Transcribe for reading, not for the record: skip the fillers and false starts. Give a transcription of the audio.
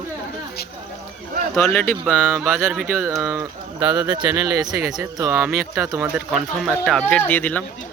তো অলরেডি বাজার ভিডিও দাদাদের চ্যানেলে এসে গেছে। তো আমি একটা তোমাদের কনফার্ম একটা আপডেট দিয়ে দিলাম।